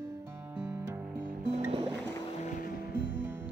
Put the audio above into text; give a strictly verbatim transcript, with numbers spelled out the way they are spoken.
(no speech)